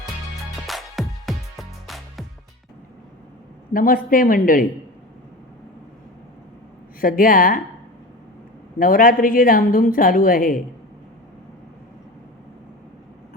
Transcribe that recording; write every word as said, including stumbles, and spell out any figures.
नमस्ते मंडळी, सध्या नवरात्रीची धामधूम चालू आहे.